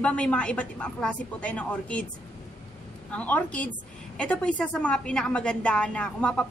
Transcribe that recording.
May mga iba't ibang klase po tayo ng orchids. Ang orchids, ito po isa sa mga pinakamaganda na kung